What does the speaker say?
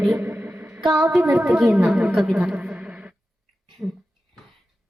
കാവ്യനർത്തകി എന്ന കവിത.